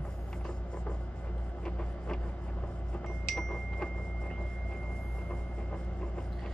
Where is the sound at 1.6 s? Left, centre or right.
Left.